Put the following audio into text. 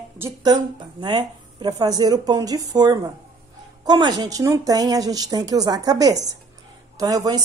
De tampa, né? Pra fazer o pão de forma. Como a gente não tem, a gente tem que usar a cabeça. Então, eu vou